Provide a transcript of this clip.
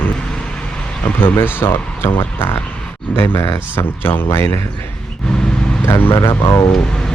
อำเภอแม่สอดจังหวัดตากได้มาสั่งจองไว้นะฮะ การมารับเอา